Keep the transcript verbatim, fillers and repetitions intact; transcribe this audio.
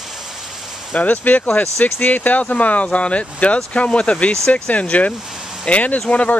Now this vehicle has sixty-eight thousand miles on it, does come with a V six engine, and is one of our